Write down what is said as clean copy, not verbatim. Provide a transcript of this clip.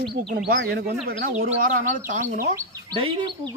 பூ பூக்கணும்பா, எனக்கு வந்து பார்த்தீங்கன்னா ஒரு வாரம் ஆனாலும் தாங்கணும், டெய்லியும் பூ.